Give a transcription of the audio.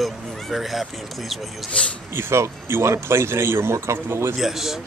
We were very happy and pleased what he was doing. You felt you wanted plays today you were more comfortable with? Yes.